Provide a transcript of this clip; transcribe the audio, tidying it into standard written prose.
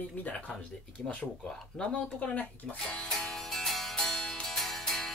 みたいな感じでいきましょうか。生音からね、いきますか。